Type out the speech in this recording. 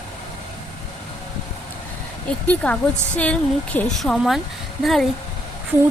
একটি কাগজের মুখে সমান ধারে ফুঁ।